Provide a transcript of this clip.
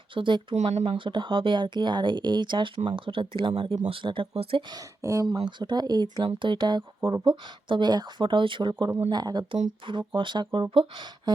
শুধু একটু মানে মাংসটা হবে আর কি। আর এই জাস্ট মাংসটা দিলাম আর কি, মশলাটা কষে মাংসটা এই দিলাম। তো এটা করব, তবে এক ফোঁটাও ঝোল করব না, একদম পুরো কষা করব।